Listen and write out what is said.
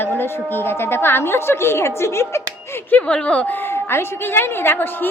গুলো শুকিয়ে গেছে। দেখো আমিও শুকিয়ে গেছি, কি বলবো, আমি শুকিয়ে যাইনি। দেখো।